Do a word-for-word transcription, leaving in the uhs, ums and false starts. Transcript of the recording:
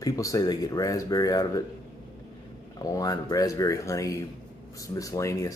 People say they get raspberry out of it. Online, raspberry honey, miscellaneous.